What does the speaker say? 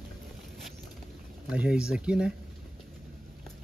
As raízes aqui, né?